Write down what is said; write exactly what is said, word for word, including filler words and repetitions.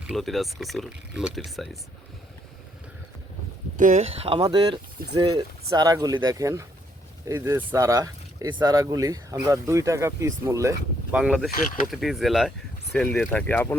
লতিরাজ কচুর লতির সাইজ। তে আমাদের যে চারাগুলি দেখেন, এই যে চারা, এই চারাগুলি আমরা দুই টাকা পিস মূল্যে বাংলাদেশের প্রতিটি জেলায় সেল দিয়ে থাকি। আপনার।